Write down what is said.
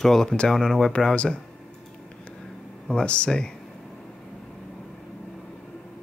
Scroll up and down on a web browser? Well, let's see.